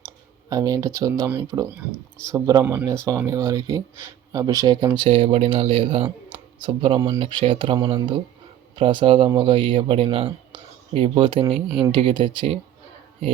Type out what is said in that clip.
అవేంటో చూద్దాం ఇప్పుడు. సుబ్రహ్మణ్య స్వామి వారికి అభిషేకం చేయబడిన లేదా సుబ్రహ్మణ్య క్షేత్రమునందు ప్రసాదముగా ఇయ్యబడిన విభూతిని ఇంటికి తెచ్చి.